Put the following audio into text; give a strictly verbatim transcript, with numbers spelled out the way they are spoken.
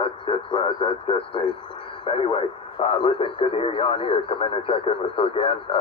That's just uh, that's just me. Anyway, uh, listen, good to hear you on here. Come in and check in with us again.